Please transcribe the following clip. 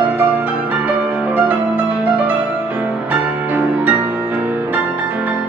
(no speech)